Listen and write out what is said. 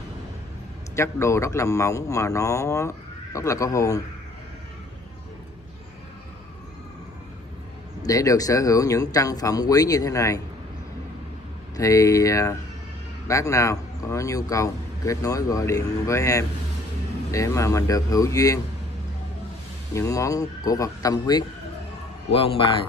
Chất đồ rất là mỏng mà nó rất là có hồn. Để được sở hữu những trân phẩm quý như thế này thì bác nào có nhu cầu kết nối gọi điện với em để mà mình được hữu duyên những món cổ vật tâm huyết của ông bà.